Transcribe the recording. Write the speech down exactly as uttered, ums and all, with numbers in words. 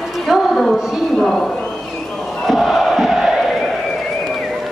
兵藤慎吾。